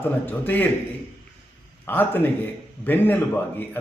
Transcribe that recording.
ಆತನ ಜೊತೆಯಲ್ಲಿ ಆತನಿಗೆ ಬೆನ್ನೆಲುಬಾಗಿ.